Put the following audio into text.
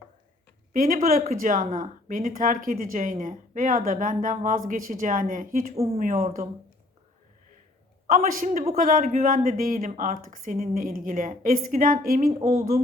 Beni bırakacağını, beni terk edeceğini veya da benden vazgeçeceğini hiç ummuyordum. Ama şimdi bu kadar güvende değilim artık seninle ilgili. Eskiden emin olduğum